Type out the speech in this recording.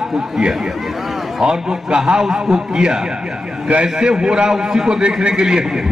को किया और जो कहा उसको किया, कैसे हो रहा उसी को देखने के लिए।